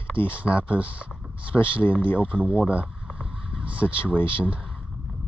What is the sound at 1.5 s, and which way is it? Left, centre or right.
Speech, left.